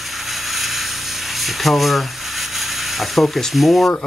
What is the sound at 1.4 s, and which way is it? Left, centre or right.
Rub, centre.